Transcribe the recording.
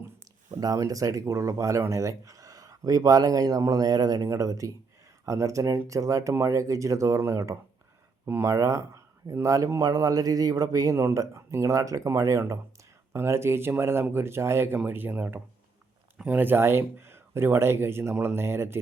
ഡാമിന്റെ സൈഡിൽ കൂടെയുള്ള പാലമാണിത്. അപ്പോൾ ഈ പാലം കഴിഞ്ഞ് നമ്മൾ നേരെ നെടുങ്കണ്ടം എത്തി. അന്നേരത്തിന് ചെറുതായിട്ട് മഴയൊക്കെ ഇച്ചിരി തോർന്നു കേട്ടോ. മഴ എന്നാലും മഴ നല്ല രീതിയിൽ ഇവിടെ പെയ്യുന്നുണ്ട്. നിങ്ങളുടെ നാട്ടിലൊക്കെ മഴയുണ്ടോ? അങ്ങനെ ചേച്ചിമാരെ നമുക്കൊരു ചായയൊക്കെ മേടിച്ചു തന്നു കേട്ടോ. അങ്ങനെ ചായയും ഒരു വടയൊക്കെ കഴിച്ച് നമ്മൾ നേരെ.